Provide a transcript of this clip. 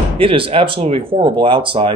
It is absolutely horrible outside.